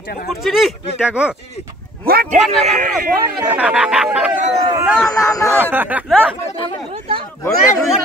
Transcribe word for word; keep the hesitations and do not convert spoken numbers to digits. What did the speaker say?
इटाको।